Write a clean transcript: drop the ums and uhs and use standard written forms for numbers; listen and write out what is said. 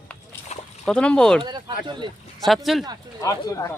কত নম্বর? 47।